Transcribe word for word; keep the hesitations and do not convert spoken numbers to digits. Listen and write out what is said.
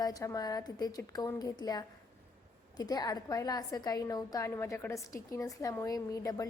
माळा तिथे चिटकवून घेतल्या. तिथे अडकवायला असं काही नव्हतं आणि माझ्याकडं स्टिकी नसल्यामुळे मी डबल.